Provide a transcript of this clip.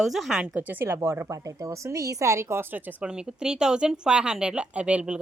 హ్యాండ్కి వచ్చేసి ఇలా బార్డర్ పార్ట్ అయితే వస్తుంది. ఈ శారీ కాస్ట్ వచ్చేసి కూడా మీకు 3500లో అవైలబుల్గా.